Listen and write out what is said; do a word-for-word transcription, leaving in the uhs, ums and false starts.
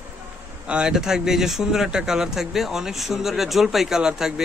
এটা থাকবে এই যে সুন্দর একটা কালার থাকবে, অনেক সুন্দর একটা জলপাই কালার থাকবে।